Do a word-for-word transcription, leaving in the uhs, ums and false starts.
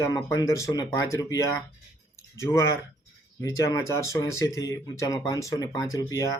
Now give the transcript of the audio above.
પંદરસો ને પાંચ રૂપિયા. જુવાર નીચામાં ચારસો એંસીથી ઊંચામાં પાંચસો ને પાંચ રૂપિયા.